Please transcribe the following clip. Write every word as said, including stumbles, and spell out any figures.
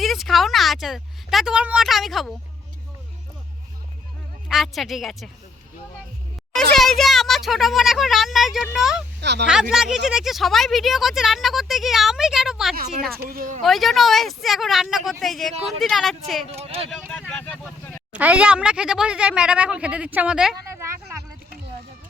জিনিস খাও না? আচ্ছা, তা তোমার মোয়াটা আমি খাবো। আচ্ছা ঠিক আছে। এই যে- এই যে আমার ছোট বোন এখন রান্নার জন্য হাত লাগিয়েছে, দেখছি সবাই ভিডিও করছে রান্না করতে গিয়ে, আমি কেন পাচ্ছি না, ওই জন্য ও এসছে এখন রান্না করতে। এই যে খুন্তি নাড়াচ্ছে। এই যে আমরা খেতে বসে যাই, ম্যাডাম এখন খেতে দিচ্ছে আমাদের।